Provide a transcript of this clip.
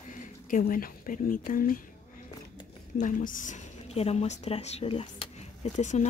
Que bueno, permítanme. Vamos, quiero mostrárselas. Esta es una